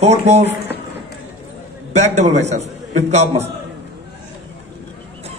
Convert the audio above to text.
Fourth pose, back double biceps with calf muscle.